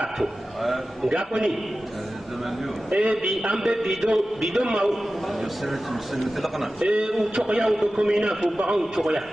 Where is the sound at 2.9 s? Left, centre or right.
Right.